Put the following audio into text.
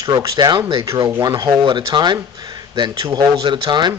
Strokes down. They drill one hole at a time, then two holes at a time.